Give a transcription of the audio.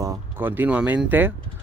continuamente.